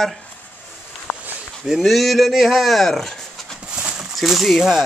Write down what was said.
Vinylen är här! Ska vi se här.